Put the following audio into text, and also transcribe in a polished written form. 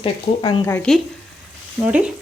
ಬೇಕು. ಹಂಗಾಗಿ ನೋಡಿ.